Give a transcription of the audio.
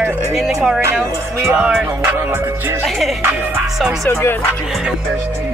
In the car right now. We are song's so good.